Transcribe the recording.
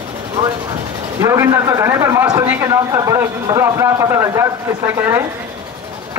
योगिंदर तो घने पर मास्टर जी के नाम पर बड़े मतलब अपना आप पता लग जाए किससे कह रहे हैं।